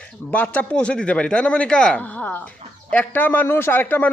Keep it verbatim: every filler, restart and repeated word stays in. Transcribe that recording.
বাচ্চা পৌঁছে দিতে পারি, তাই না মনিকা? হ্যাঁ। একটা মানুষ আরেকটা মানুষ।